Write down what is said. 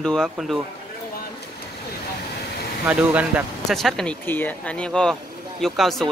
ดูครับคุณดู มาดูกันแบบชัดๆกันอีกทีอันนี้ก็ยุค 90